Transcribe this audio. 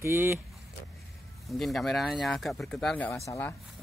Mungkin kameranya agak bergetar, nggak masalah.